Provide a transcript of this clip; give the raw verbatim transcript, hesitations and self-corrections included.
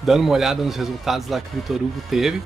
Dando uma olhada nos resultados lá que o Vitor Hugo teve.